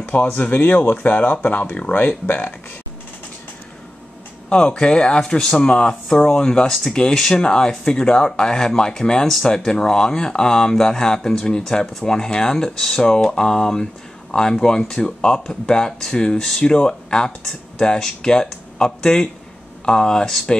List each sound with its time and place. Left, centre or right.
0.1 s speech: left
4.5 s speech: left